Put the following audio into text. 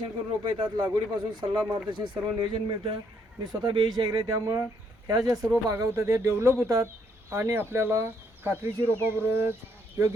करून रोपं येतात. लागवडीपासून सल्ला, मार्गदर्शन, सर्व नियोजन मिळतं. मी स्वतः बीएससी आहे, त्यामुळं ह्या ज्या सर्व बागा होतात त्या डेव्हलप होतात आणि आपल्याला खात्रीची रोपाबरोबरच योग्य.